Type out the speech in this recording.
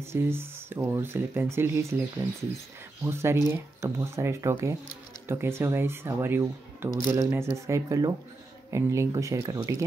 Pencils और slate pencil ही slate pencils बहुत सारी है, तो बहुत सारे स्टॉक है। तो कैसे हो guys, how are you? तो जो लोग नए सब्सक्राइब कर लो एंड लिंक को शेयर करो, ठीक है।